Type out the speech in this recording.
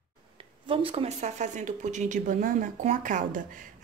Vamos começar fazendo o pudim de banana com a calda.